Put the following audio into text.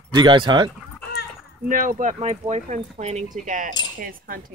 Do you guys hunt? No, but my boyfriend's planning to get his hunting.